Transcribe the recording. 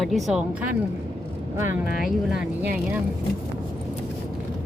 ดอยู่สองคัน ว่างหลายอยู่ร้านนี้ใหญ่นำ